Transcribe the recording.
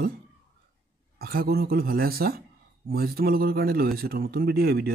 আশা কৰোঁ সকলো ভালে আছা। মই আজি তোমালোকৰ কাৰণে লৈ আহিছোঁ এটা নতুন ভিডিঅ'। এই ভিডিঅ'।